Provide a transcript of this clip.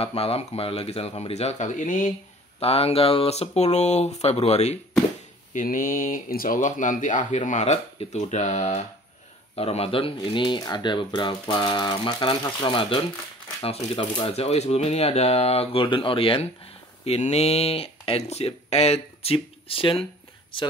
Selamat malam, kembali lagi channel Fahmi Rizal. Kali ini tanggal 10 Februari. Ini insya Allah nanti akhir Maret itu udah Ramadan. Ini ada beberapa makanan khas Ramadan. Langsung kita buka aja. Oh ya, sebelumnya ini ada Golden Orient. Ini Egyptian.